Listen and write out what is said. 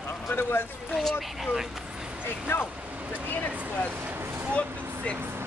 But it was 4 through 8. No, the annex was 4 through 6.